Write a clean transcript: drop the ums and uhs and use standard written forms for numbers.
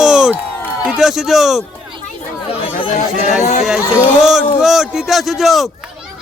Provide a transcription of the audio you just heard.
তৃতীয় সুযোগ। Good good, তৃতীয় সুযোগ।